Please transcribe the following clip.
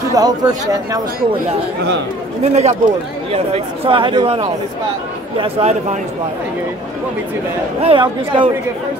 The whole first set, and I was cool with that. And then they got bored. So I had to run off. Yeah, so I had to find a spot. I hear you. Won't be too bad. Hey, I'll just go. Pretty good first.